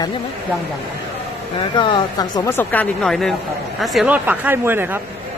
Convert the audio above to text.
นใช่ไหม ยังครับ ก็สั่งสมประสบการณ์อีกหน่อยหนึ่ง ครับ เสียโรดฝากค่ายมวยหน่อยครับ